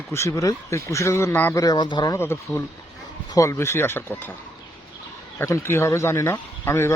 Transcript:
কুশি বেরোয়। এই কুশিটা যদি না বেরোয় আমার ধারণা তাতে ফুল ফল বেশি আসার কথা। এখন কি হবে জানি না। আমি এবার।